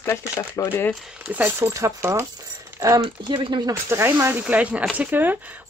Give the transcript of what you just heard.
Gleich geschafft, Leute. Ihr seid so tapfer. Hier habe ich nämlich noch dreimal die gleichen Artikel.